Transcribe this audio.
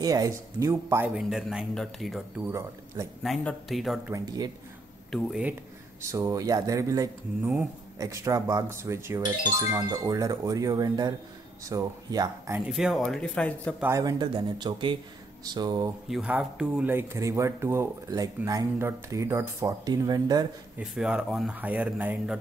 Hey guys, new PiVendor 9.3.2 like 9.3.28 28. So yeah, there will be like no extra bugs which you were facing on the older Oreo vendor. So yeah, and if you have already flashed the PiVendor, then it's okay. So you have to like revert to a like 9.3.14 vendor if you are on higher